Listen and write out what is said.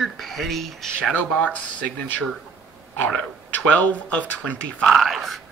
Petty Shadowbox Signature Auto, 12 of 25.